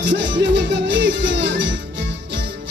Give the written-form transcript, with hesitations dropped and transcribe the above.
Ceclia Huancavelica.